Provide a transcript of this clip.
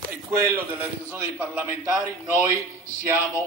È quello della riduzione dei parlamentari, noi siamo